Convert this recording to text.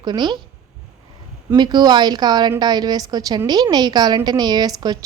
మీకు ఆయిల్ కావాలంటే ఆయిల్ వేసుకోవచ్చండి, నెయ్యి కావాలంటే నెయ్యి వేసుకోవచ్చు.